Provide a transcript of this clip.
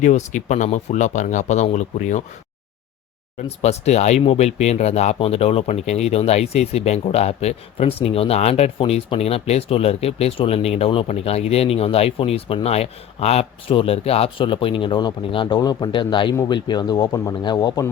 வீடியோவை ஸ்கிப் பண்ணாமல் ஃபுல்லாக பாருங்கள், அப்போ தான் உங்களுக்கு புரியும். ஃப்ரெண்ட்ஸ், ஃபஸ்ட்டு ஐ மொபைல் பேன்ற அந்த ஆப்பை வந்து டவுன்லோட் பண்ணிக்கோங்க. இது வந்து ஐசிஐசிஐ பேங்க்கோட ஆப்பு. ஃப்ரெண்ட்ஸ், நீங்கள் வந்து Android phone use பண்ணிங்கன்னா ப்ளே ஸ்டோரில் இருக்குது. ப்ளே ஸ்டோரில் நீங்கள் டவுன்லோட் பண்ணிக்கலாம். இதே நீங்கள் வந்து ஐஃபோன் யூஸ் பண்ணால் ஆப் ஸ்டோரில் இருக்குது. ஆப் ஸ்டோரில் போய் நீங்கள் டவுன்லோட் பண்ணிக்கலாம். டவுன்லோட் பண்ணிட்டு அந்த ஐ மொபைல் பே வந்து ஓப்பன் பண்ணுங்கள். ஓப்பன்.